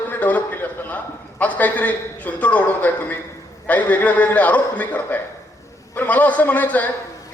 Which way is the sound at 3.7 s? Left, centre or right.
Centre.